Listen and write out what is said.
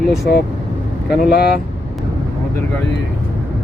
সব ক্যানোলা। আমাদের গাড়ি।